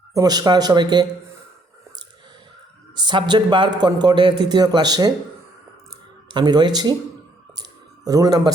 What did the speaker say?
নমস্কার সবাইকে। Subject verb কনকর্ডের তৃতীয় ক্লাসে আমি রয়েছি। Rule number